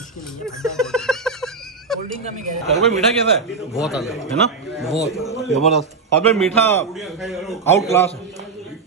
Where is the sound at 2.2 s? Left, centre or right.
Right.